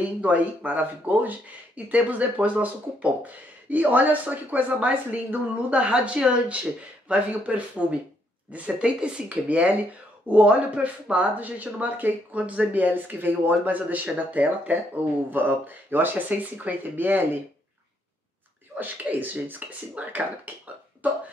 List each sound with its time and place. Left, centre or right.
0.0 s speech: right
18.8 s speech: right